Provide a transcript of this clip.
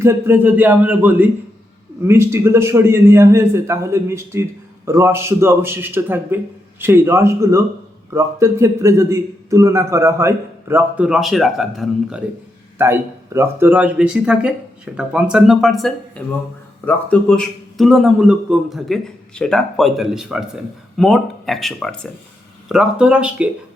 ক্ষেত্রে যদি আমরা বলি মিষ্টিগুলো সরিয়ে নেওয়া হয়েছে, তাহলে মিষ্টির রস শুধু অবশিষ্ট থাকবে। সেই রসগুলো রক্তের ক্ষেত্রে যদি তুলনা করা হয়, রক্ত রসের আকার ধারণ করে। তাই রক্তরস বেশি থাকে, সেটা 55%, এবং রক্তকোষ তুলনামূলক কম থাকে, সেটা 45%, মোট 100%। রক্তরসকে